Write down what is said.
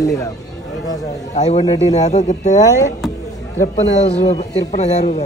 नहीं रहा। iPhone 13 आया तो कितने आए? 53,000 रुपये।